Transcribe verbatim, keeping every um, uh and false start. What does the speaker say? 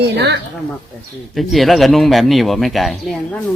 นี่เนาะ เรามักแบบนี้ ตะกี้แล้วก็นุ่งแบบนี้บ่แม่ไก่ แม่นว่า